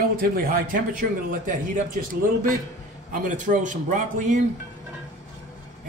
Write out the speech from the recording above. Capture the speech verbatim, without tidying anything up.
Relatively high temperature. I'm gonna let that heat up just a little bit. I'm gonna throw some broccoli in.